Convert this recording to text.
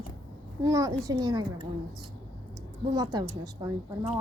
No i się nie nagrało nic. Bo Mateusz nas poinformował.